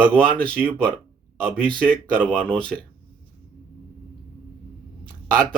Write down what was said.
ભગવાન શિવ પર અભિષેક કરવાનો છે. આ.